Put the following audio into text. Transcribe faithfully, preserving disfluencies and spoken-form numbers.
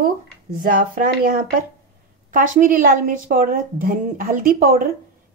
ज़ाफ़रान यहाँ पर, काश्मीरी लाल मिर्च पाउडर, धन हल्दी पाउडर।